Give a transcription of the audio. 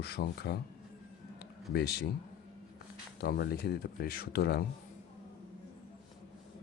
সংখ্যা বেশি। তো আমরা লিখে দিতে পারি, সুতরাং।